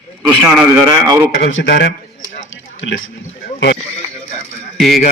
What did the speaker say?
ಕೃಷ್ಣಣ್ಣವರಿದ್ದಾರೆ, ಅವರು ಆಗಮಿಸಿದ್ದಾರೆ. ಈಗ.